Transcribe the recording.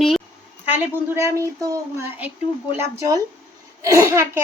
তাহলে বন্ধুরা আমি তো একটু গোলাপ জল আর।